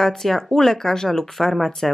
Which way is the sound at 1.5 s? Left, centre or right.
Centre.